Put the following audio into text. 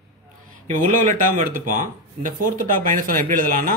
இப்போ உள்ள உள்ள டேர்ம் எடுத்துப்போம். இந்த fourth root of minus one எப்படி எழுதலாம்னா,